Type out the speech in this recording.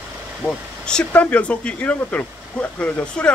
뭐 10단 변속기 이런 것들을 수리.